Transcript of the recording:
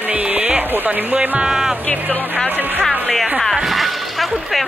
นี้โหตอนนี้เมื่อยมากเก็บจนรองเท้าฉันพังเลยอะค่ะ ถ้าคุณเฟรม